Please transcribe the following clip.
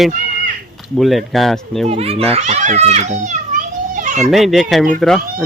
Bullet ઘાસ ને એવું બધું નાખે છે બધાને, પણ નહીં દેખાય મિત્રો.